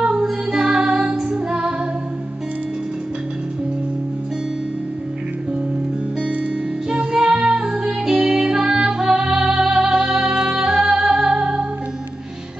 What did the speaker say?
Holding on to love. You'll never give up hope.